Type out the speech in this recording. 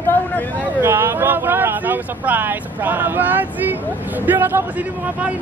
Tahu Nat. Enggak, gua pura-pura nggak tahu, surprise, surprise. Parah banget sih. Dia nggak tahu kesini mau ngapain.